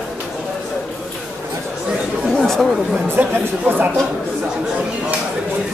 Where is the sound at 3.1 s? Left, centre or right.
Right.